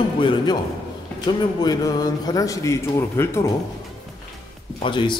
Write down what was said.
전면부에는 화장실이 이쪽으로 별도로 빠져 있습니다.